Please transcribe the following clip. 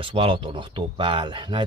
Jos valot unohtuu päälle. Näitä.